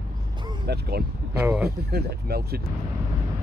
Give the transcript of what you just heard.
That's gone. All right. That's melted.